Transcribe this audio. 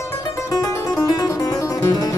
(no speech)